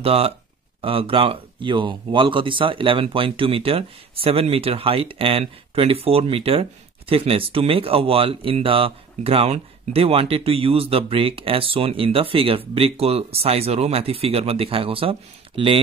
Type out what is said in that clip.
The ground, यो वाल कति छ? 11.2 meter, 7 meter height and 24 meter thickness. To make a wall in the ground, they wanted to use the brick as shown in the figure. ब्रिकको साइजहरू माथि फिगरमा देखाएको छ।